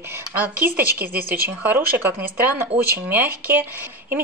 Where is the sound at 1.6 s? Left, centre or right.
Right.